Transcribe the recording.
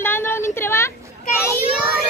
ನಿಲ್ದಾಣದೊಳಗೆ ನಿಂತ್ರೇವ?